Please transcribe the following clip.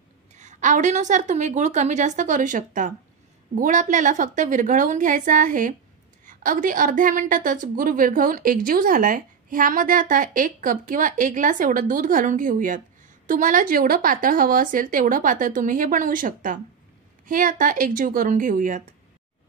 आवडीनुसार तुम्ही गूळ कमी जास्त करू शकता. गूळ आपल्याला फक्त विरघळवून घ्यायचा आहे. अगदी अर्ध्या मिनिटातच गूळ विरघळून एकजीव झालाय. ह्यामध्ये आता 1 कप किंवा 1 ग्लास एवढं दूध घालून घेऊयात. तुम्हाला जेवढं पातळ हवं असेल तेवढं पातळ तुम्ही हे बनवू शकता. हे आता एकजीव करून घेऊयात.